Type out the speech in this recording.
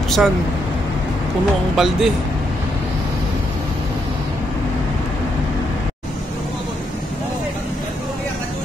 San puno ang balde.